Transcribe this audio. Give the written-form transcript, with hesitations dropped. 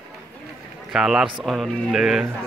Colors on the.